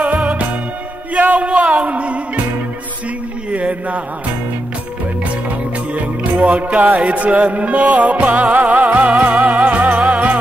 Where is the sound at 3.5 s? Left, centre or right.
Right.